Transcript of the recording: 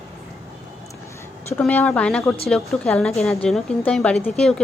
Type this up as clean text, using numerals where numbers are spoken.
ছোটো মেয়ে আমার বায়না করছিল একটু খেলনা কেনার জন্য, কিন্তু আমি বাড়ি থেকেই ওকে